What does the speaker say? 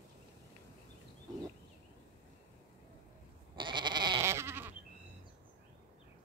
(no speech)